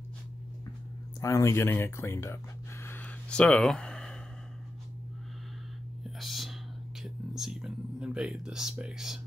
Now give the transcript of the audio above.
Finally getting it cleaned up. So, yes, kittens even invade this space.